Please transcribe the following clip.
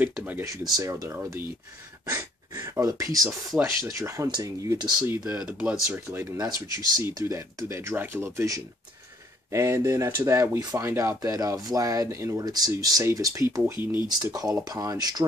Victim, I guess you could say, or the piece of flesh that you're hunting. You get to see the blood circulating. That's what you see through that Dracula vision. And then after that, we find out that Vlad, in order to save his people, he needs to call upon